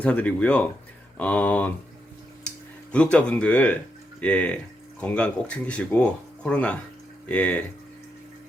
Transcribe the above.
감사드리고요. 구독자분들, 예, 건강 꼭 챙기시고 코로나, 예,